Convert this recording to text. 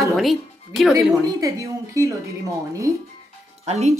Limoni, chilo di limoni. Premunite di un chilo di limoni.